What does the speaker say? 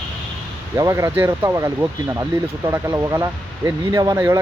ಯಾವಾಗ ರಜೆ ಇರುತ್ತೋ ಅವಾಗ ಅಲ್ಲಿಗೆ ಹೋಗ್ತೀನಿ ನಾನು. ಅಲ್ಲಿ ಇಲ್ಲಿ ಸುತ್ತಾಡೋಕ್ಕೆಲ್ಲ ಹೋಗಲ್ಲ. ಏ ನೀನು ಯಾವನ ಹೇಳೋಕೆ.